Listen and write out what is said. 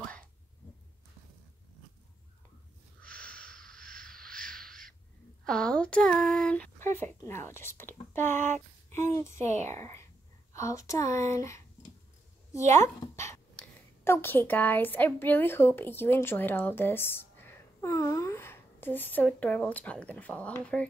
All done. Perfect. Now I'll just put it back. And there. All done. Yep. Okay, guys, I really hope you enjoyed all of this. Aww, this is so adorable. It's probably gonna fall off of her.